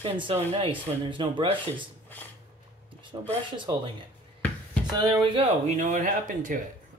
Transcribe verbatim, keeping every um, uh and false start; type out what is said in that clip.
Been so nice when there's no brushes. There's no brushes holding it. So there we go. We know what happened to it.